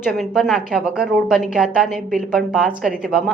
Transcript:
જમીન પર નાખ્યા વગર રોડ બની ગયા હતા અને બિલ પણ પાસ કરી દેવામાં.